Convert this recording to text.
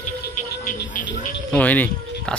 Oh, ini tak.